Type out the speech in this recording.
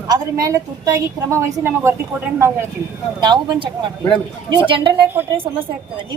ಅದ್ರ ಮೇಲೆ ತುರ್ತಾಗಿ ಕ್ರಮ ವಹಿಸಿ ನಮಗೆ ವರದಿ ಕೊಡ್ರಿ ಅಂತ ನಾವು ಹೇಳ್ತೀವಿ. ನಾವು ಬಂದು ಚೆಕ್ ಮಾಡ್ತೀವಿ. ನೀವು ಜನರಲ್ ಆಗಿ ಕೊಟ್ರೆ ಸಮಸ್ಯೆ ಆಗ್ತದೆ. ನೀವು.